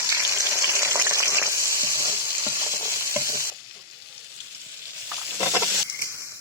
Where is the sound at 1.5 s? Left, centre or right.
Left.